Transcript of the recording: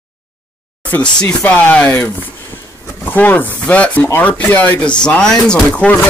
For the C5 Corvette from RPI Designs on the Corvette.